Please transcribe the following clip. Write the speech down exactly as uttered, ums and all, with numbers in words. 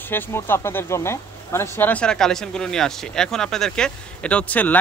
শেষ মুহূর্তে আপনাদের জন্য মানে সেরা সেরা কালেকশনগুলো নিয়ে আসছি। এখন আপনাদেরকে এটা হচ্ছে।